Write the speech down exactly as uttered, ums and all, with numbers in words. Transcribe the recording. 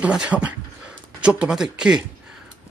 っと待て、お前。ちょっと待て、K。